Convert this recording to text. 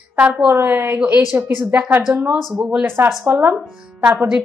তারপর এইসব কিছু দেখার জন্য গুগলে সার্চ করলাম। তারপর।